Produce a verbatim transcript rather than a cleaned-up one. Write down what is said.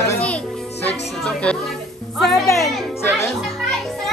Six. Six, it's okay. Seven. Seven.